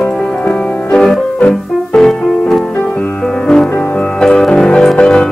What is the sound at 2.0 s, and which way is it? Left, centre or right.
Music, centre.